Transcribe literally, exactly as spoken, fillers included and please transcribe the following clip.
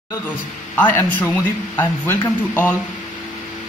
Hello dost, I am Soumodip. I am welcome to all.